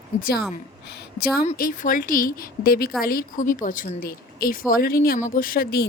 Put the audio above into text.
জাম। জাম এই ফলটি দেবী কালীর খুবই পছন্দের। এই ফলহারিণী অমাবস্যার দিন।